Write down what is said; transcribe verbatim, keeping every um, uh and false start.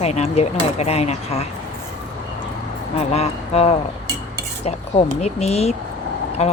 ส่น้ำเยอะหน่อยก็ได้นะคะ มะระก็ จะขมนิดๆอร่อย